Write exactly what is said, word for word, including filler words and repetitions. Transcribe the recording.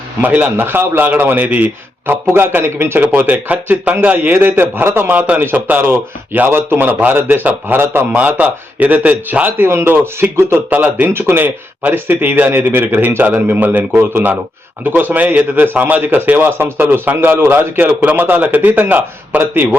మహిళ నఖాబ్ లాగడం అనేది తప్పుగా కనిపించకపోతే ఖచ్చితంగా ఏదైతే భరతమాత అని చెప్తారో, యావత్తు మన భారతదేశ భరత మాత ఏదైతే జాతి ఉందో సిగ్గుతో తల దించుకునే పరిస్థితి ఇది అనేది మీరు గ్రహించాలని మిమ్మల్ని నేను కోరుతున్నాను. అందుకోసమే ఏదైతే సామాజిక సేవా సంస్థలు, సంఘాలు, రాజకీయాలు, కులమతాలకు అతీతంగా ప్రతి.